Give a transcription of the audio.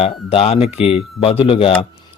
దానికి బదులుగా.